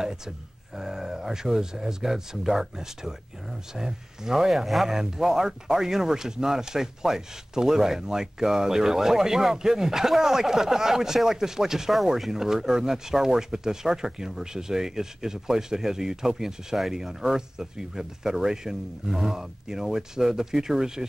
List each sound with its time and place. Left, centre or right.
0.7 s speech: centre